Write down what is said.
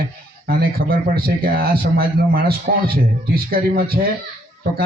આને ખબર પડશે કે આ સમાજનો માણસ કોણ છે, તિસ્કરીમાં છે તો.